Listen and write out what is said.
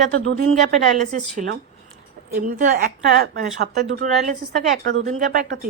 তো দুদিন গ্যাপে ডায়ালিসিস ছিল, এমনিতে একটা মানে সপ্তাহে দুটো ডায়ালিসিস থাকে, একটা দুদিন গ্যাপে, একটা 3।